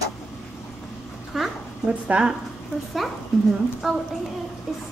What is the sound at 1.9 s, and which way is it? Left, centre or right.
Speech, right.